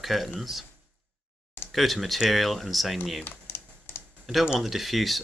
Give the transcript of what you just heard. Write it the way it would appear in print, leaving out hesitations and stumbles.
Curtains, go to Material and say New. I don't want the diffuse